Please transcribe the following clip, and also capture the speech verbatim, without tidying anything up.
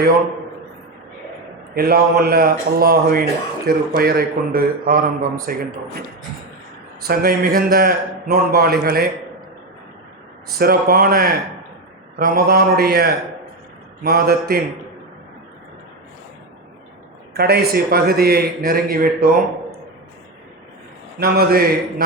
எல்லாம் வல்ல அல்லாஹுவின் திருப்பெயரை கொண்டு ஆரம்பம் செய்கின்றோம். சங்கை மிகுந்த நோன்பாளிகளே, சிறப்பான ரமதானுடைய மாதத்தின் கடைசி பகுதியை நெருங்கிவிட்டோம். நமது.